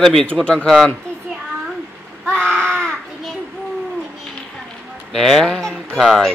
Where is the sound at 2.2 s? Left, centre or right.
Centre.